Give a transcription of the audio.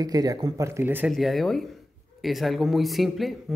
Quería compartirles el día de hoy. Es algo muy simple.